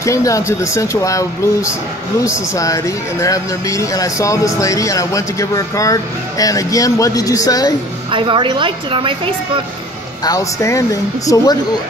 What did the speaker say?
Came down to the Central Iowa Blues Society, and they're having their meeting, and I saw this lady, and I went to give her a card. And again, what did you say? I've already liked it on my Facebook. Outstanding. So what?